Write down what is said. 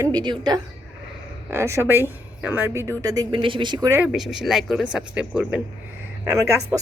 ভিডিওটা। সবাই আমার ভিডিওটা দেখবেন বেশি বেশি করে, বেশি বেশি লাইক করবেন, সাবস্ক্রাইব করবেন। আর আমার গাছ।